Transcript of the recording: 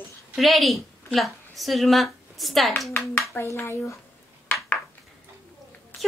Ready? ल सुरुमा start. पहिला यो।